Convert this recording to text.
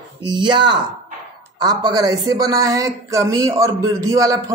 या आप अगर ऐसे बनाए हैं कमी और वृद्धि वाला।